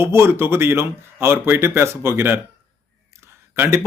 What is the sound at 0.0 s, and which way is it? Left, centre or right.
Speech, right.